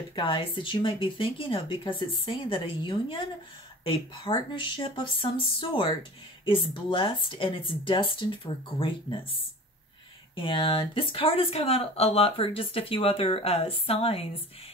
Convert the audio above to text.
Guys, that you might be thinking of, because it's saying that a union, a partnership of some sort is blessed and it's destined for greatness. And this card has come out a lot for just a few other signs.